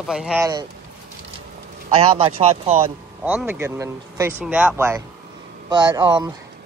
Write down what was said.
If I had it, I had my tripod on the Goodman facing that way. But,